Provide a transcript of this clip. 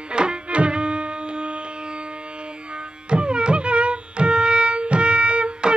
(no speech)